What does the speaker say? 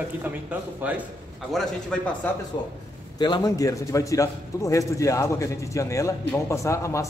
Aqui também tanto faz. Agora a gente vai passar, pessoal, pela mangueira. A gente vai tirar todo o resto de água que a gente tinha nela e vamos passar a massa.